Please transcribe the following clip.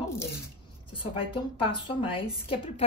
algum. Você só vai ter um passo a mais, que é preparar.